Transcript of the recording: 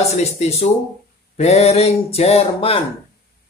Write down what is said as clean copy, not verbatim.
List tisu bearing Jerman.